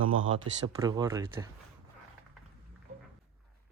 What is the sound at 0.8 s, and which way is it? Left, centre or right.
Speech, centre.